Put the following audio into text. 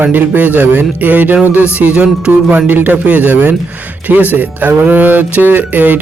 Bundle পেয়ে যাবেন। এইটার মধ্যে সিজন 2 বান্ডিলটা পেয়ে যাবেন, ঠিক আছে। তারপরে হচ্ছে।